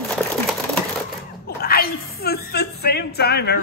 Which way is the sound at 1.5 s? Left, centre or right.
Left.